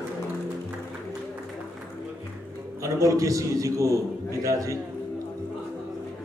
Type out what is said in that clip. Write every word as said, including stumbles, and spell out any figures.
अनमोल केसीजीको पिताजी।